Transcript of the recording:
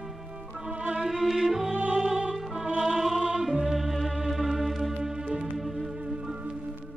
愛の影。